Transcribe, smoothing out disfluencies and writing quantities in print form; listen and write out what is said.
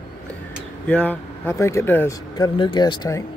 Yeah, I think it does. Got a new gas tank.